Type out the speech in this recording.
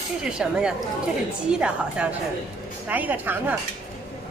这是什么呀？这是鸡的，好像是。来一个尝尝。